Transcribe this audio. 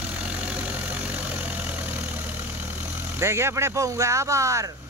देखिए अपने पहुंच गया बाहर।